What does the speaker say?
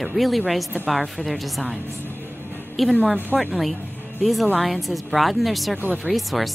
That really raised the bar for their designs. Even more importantly, these alliances broadened their circle of resources.